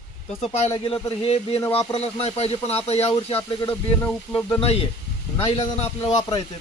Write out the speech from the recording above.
तसं पाहायला गेलं तर हे बेणं वापरायलाच नाही पाहिजे, पण आता यावर्षी आपल्याकडं बेणं उपलब्ध नाही आहे, नाईलाजानं आपल्याला वापरायचं.